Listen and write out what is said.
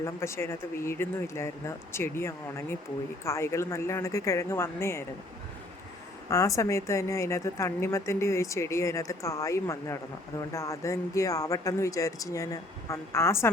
പക്ഷേ അതിനകത്ത് വീഴുന്നുമില്ലായിരുന്നു. ചെടി അങ്ങ് ഉണങ്ങിപ്പോയി. കായ്കൾ നല്ല കണക്ക് കിഴങ്ങ് വന്നേയായിരുന്നു. ആ സമയത്ത് തന്നെ അതിനകത്ത് തണ്ണിമത്തന്റെ ഒരു ചെടി അതിനകത്ത് കായും വന്ന് കിടന്നു. അതുകൊണ്ട് അതെനിക്ക് ആവട്ടെന്ന് വിചാരിച്ച് ഞാൻ ആ.